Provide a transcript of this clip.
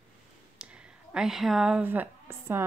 I have some